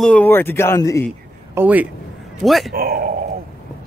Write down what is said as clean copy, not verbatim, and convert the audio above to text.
It worked. It got him to eat. Oh, wait. What? Oh.